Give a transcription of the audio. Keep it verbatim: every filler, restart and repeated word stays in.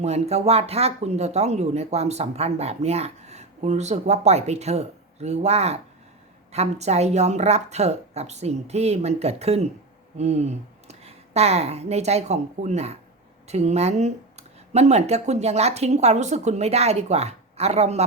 เหมือนกับว่าถ้าคุณจะต้องอยู่ในความสัมพันธ์แบบเนี้ยคุณรู้สึกว่าปล่อยไปเถอะ หรือว่า ทำใจยอมรับเถอะกับสิ่งที่มันเกิดขึ้น อืม แต่ในใจของคุณน่ะ ถึงแม้ มันเหมือนกับคุณยังละทิ้งความรู้สึกคุณไม่ได้ดีกว่า อารมณ์